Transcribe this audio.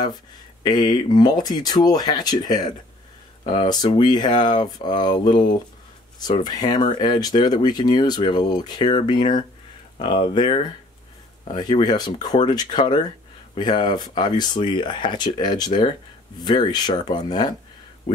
A multi-tool hatchet head. So we have a little sort of hammer edge there that we can use. We have a little carabiner there. Here we have some cordage cutter. We have obviously a hatchet edge there. Very sharp on that.